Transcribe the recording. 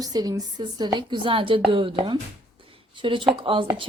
Göstereyim sizlere. Güzelce dövdüm. Şöyle çok az.